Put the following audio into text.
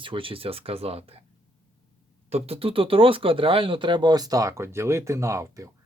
Хочеться сказати. Тобто тут от розклад реально треба ось так от ділити навпіл.